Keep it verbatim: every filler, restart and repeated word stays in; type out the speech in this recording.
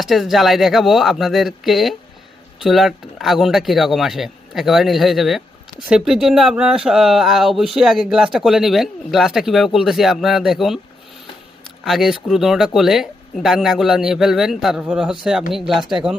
লাস্টে জ্বালাই দেখাবো আপনাদেরকে চুলার আগুনটা কীরকম আসে, একেবারে নীল হয়ে যাবে। সেফটির জন্য আপনারা অবশ্যই আগে গ্লাসটা খুলে নেবেন। গ্লাসটা কীভাবে খুলতেছি আপনারা দেখুন। আগে স্ক্রু দোনোটা খুলে ডাকনাগুলো নিয়ে ফেলবেন, তারপরে হচ্ছে আপনি গ্লাসটা এখন।